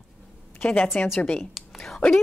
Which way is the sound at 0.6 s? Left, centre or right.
Left.